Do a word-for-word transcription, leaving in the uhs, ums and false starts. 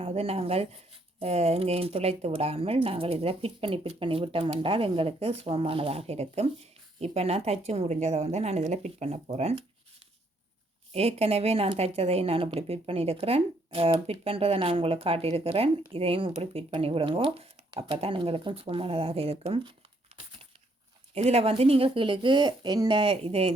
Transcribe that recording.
அதாவது நாங்கள் எங்கேயும் துளைத்து விடாமல் நாங்கள் இதில் ஃபிட் பண்ணி ஃபிட் பண்ணி விட்டோம் என்றால் எங்களுக்கு சுகமானதாக இருக்கும். இப்போ நான் தைச்சு முடிஞ்சதை வந்து நான் இதில் ஃபிட் பண்ண போகிறேன். ஏற்கனவே நான் தைச்சதை நான் இப்படி ஃபிட் பண்ணியிருக்கிறேன். ஃபிட் பண்ணுறதை நான் உங்களுக்கு காட்டியிருக்கிறேன். இதையும் இப்படி ஃபிட் பண்ணி விடுங்கோ, அப்போ தான் எங்களுக்கும் சுகமானதாக இருக்கும். இதில் வந்து நீங்கள் கீழுக்கு என்ன இது.